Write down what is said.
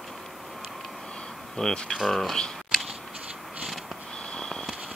These curves.